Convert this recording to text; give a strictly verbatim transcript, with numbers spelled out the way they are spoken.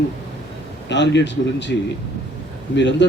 Targets గురించి మీరందరూ.